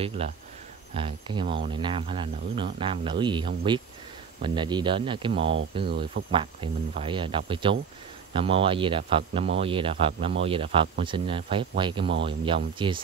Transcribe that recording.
Biết là cái mồ này nam hay là nữ nữa, nam nữ gì không biết. Mình đi đến cái mồ cái người phất mặt thì mình phải đọc cái chú Nam Mô A Di Đà Phật, Nam Mô A Di Đà Phật, Nam Mô A Di Đà Phật. Mình xin phép quay cái mồ vòng vòng chia sẻ.